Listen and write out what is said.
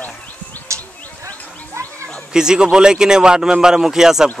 किसी को बोले कि नहीं वार्ड मेंबर मुखिया सबको?